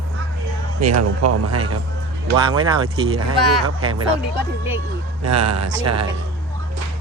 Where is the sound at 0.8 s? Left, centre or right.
Right.